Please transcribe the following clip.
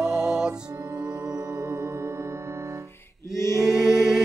Chun.